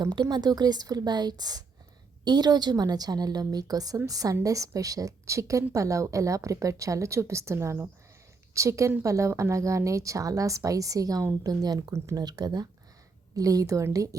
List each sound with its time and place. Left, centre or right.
0.0 s a woman's voice: right
2.2 s a woman's voice: right
11.4 s a woman's voice: right
13.3 s a woman's voice: right